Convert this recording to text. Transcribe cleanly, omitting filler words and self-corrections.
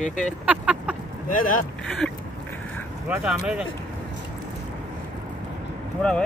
थोड़ा।